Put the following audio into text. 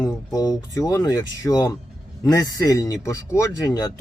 По аукціону, якщо не сильні пошкодження,